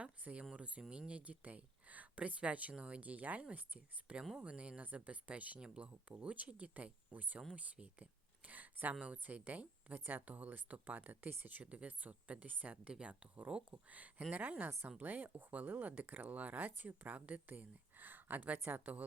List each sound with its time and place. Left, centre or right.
0.0 s speech: right
5.5 s speech: right
11.6 s speech: right
15.0 s speech: right